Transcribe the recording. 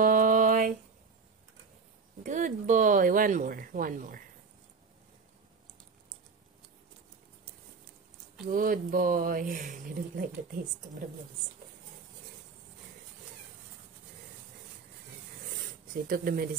Boy. Good boy. One more. One more. Good boy. I don't like the taste of the medicine. So he took the medicine.